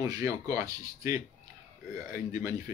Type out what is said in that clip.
J'ai encore assisté à une des manifestations.